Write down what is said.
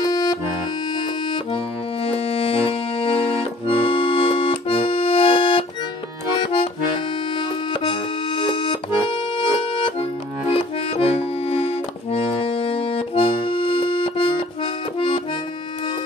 (no speech)